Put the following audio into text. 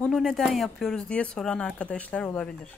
Bunu neden yapıyoruz diye soran arkadaşlar olabilir.